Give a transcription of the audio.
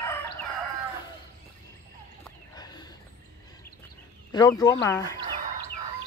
Rôn rúa mà.